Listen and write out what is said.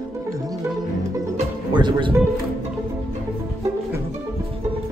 Where is it? Where is it?